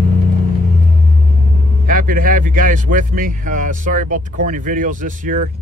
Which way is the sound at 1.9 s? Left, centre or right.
Right.